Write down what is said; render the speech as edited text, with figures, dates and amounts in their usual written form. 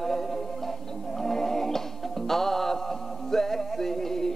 Are sexy.